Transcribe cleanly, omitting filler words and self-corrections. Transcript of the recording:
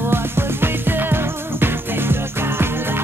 What would we do? They took our